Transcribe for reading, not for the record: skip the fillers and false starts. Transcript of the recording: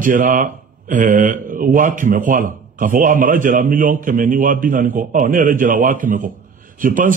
Jɛra 100 000 kɔ a la, k'a fɔ a mara jɛra 140 000 kɔ. Ɔ, ne yɛrɛ jɛra 100 000 kɔ, je pense.